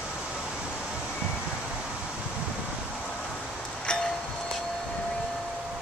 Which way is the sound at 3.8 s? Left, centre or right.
Centre.